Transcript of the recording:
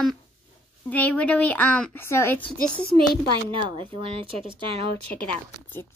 They literally, so this is made by Noah. If you want to check his channel, check it out. It's